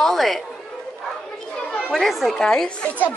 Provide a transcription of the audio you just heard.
Call it? What is it, guys? It's a